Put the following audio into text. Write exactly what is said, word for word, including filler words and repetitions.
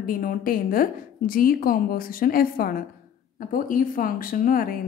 Denote ചെയ്യുന്നത് G composition F ആണ്. അപ്പോൾ ഈ ഫംഗ്ഷൻ എന്ന് പറയുന്നത്.